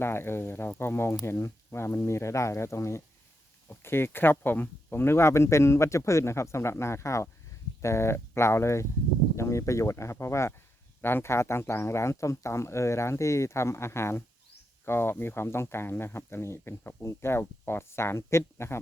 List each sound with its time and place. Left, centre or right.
0.0 s speech: left